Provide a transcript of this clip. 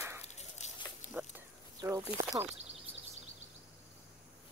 But there will be consequences.